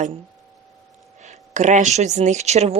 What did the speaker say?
Крешуть з них червоні.